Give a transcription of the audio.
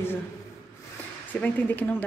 Você vai entender que não dá.